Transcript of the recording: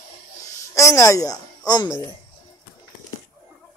Venga ya, hombre.